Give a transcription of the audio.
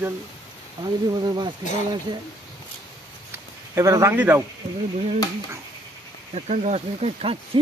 আমাদের বিপদের মাছ কিষান আছে। এবারে জাঙ্গি দাও। এবারে বসে রয়েছি, একখান 10 মিনিট খাচ্ছি।